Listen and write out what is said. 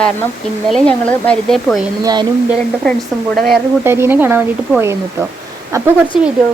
കാരണം ഇന്നലെ ഞങ്ങൾ മരുതേ പോയിരുന്നു. ഞാനും എന്റെ രണ്ട് ഫ്രണ്ട്സും കൂടെ വേറൊരു കൂട്ടുകാരീനെ കാണാൻ വേണ്ടിയിട്ട് പോയിരുന്നു കേട്ടോ. അപ്പോൾ കുറച്ച് വീഡിയോ.